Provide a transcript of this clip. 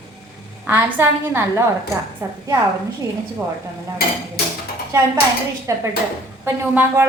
ആൻസാണെങ്കിൽ നല്ല ഉറക്കാം. സത്യത്തിൽ അവനും ക്ഷീണിച്ച് പോകട്ടെ അവിടെ വന്നിരുന്നു. പക്ഷെ അവന് ഭയങ്കര ഇഷ്ടപ്പെട്ടു. അപ്പം ന്യൂമാൻ.